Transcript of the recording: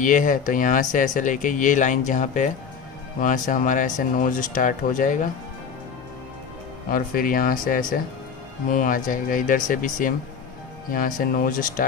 ये है तो यहाँ से ऐसे लेके ये लाइन जहाँ पे है वहाँ से हमारा ऐसे नोज़ स्टार्ट हो जाएगा और फिर यहाँ से ऐसे मुंह आ जाएगा। इधर से भी सेम यहाँ से नोज़ स्टार्ट।